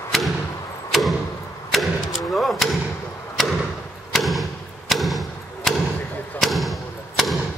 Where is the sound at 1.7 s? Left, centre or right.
Centre.